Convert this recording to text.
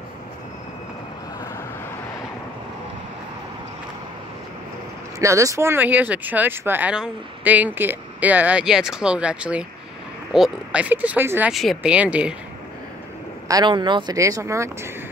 Now this one right here is a church, but I don't think it, yeah, it's closed actually. Oh, I think this place is actually abandoned. I don't know if it is or not.